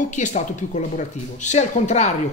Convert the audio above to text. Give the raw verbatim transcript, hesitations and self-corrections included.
Chi è stato più collaborativo. Se al contrario